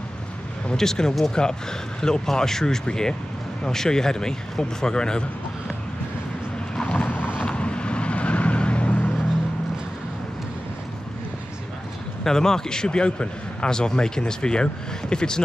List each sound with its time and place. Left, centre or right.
0.7 s a man's voice: centre
6.8 s boat: left
7.1 s boat: left
7.4 s vehicle: left
12.2 s a man's voice: centre